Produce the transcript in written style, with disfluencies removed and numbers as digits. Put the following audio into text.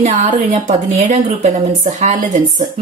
6 കഴിഞ്ഞാൽ 17-ാം group elements halogens.